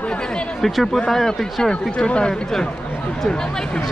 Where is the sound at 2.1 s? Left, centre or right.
Left.